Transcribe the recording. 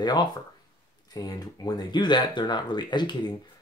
They offer. And when they do that, they're not really educating.